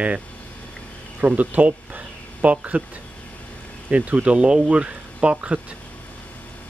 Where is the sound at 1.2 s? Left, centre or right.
Right.